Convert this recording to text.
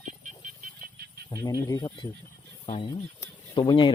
มันแม่นอีหลีครับ ถืกปลาหยัง ตัวบ่ใหญ่